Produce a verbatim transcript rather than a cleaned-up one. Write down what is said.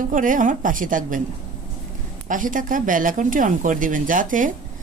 করে আমার পাশে থাকবেন, পাশে থাকা বেল আইকনটি অন করে দিবেন, যাতে।